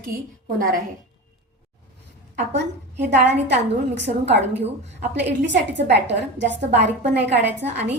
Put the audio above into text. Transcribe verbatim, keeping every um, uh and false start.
की होणार आहे. आपण हे डाळ आणि तांदूळ मिक्सरून काढून घेऊ. आपल्या इडलीसाठीचं बॅटर जास्त बारीक पण नाही काढायचं आणि.